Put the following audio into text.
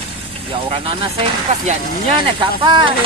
Ya ora nana sengkas ya nya nek gak apa.